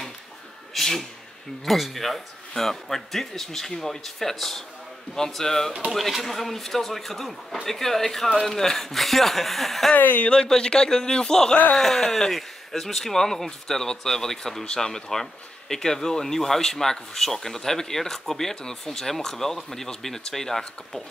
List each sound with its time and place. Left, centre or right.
0.7 s a sound: centre
1.7 s speech: centre
5.9 s speech: centre
9.9 s speech: left
10.5 s speech: centre